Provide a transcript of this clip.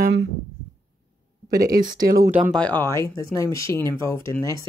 But it is still all done by eye. There's no machine involved in this.